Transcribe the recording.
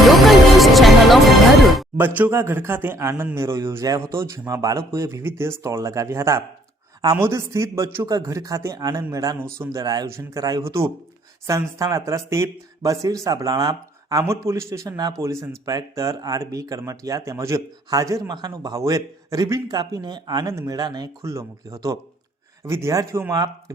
Local news channel of Bharuch. બચ્ચો કા ઘર ખાતે આનંદ મેળો યોજાયો હતો, જેમાં બાળકોએ વિવિધ સ્ટોલ લગાવ્યા હતા. આમોદ સ્થિત બચ્ચો કા ઘર ખાતે આનંદ મેળાનું સુંદર આયોજન કરાયું હતું. સંસ્થાના ટ્રસ્ટી બશીર સાબલાણા, આમોદ પોલીસ સ્ટેશનના police inspector RB Karmatiya તેમજ હાજર મહાનુભાવોએ રિબિન કાપીને આનંદ મેળાને ખુલ્લો મૂક્યો હતો. વિદ્યાર્થીઓમાં.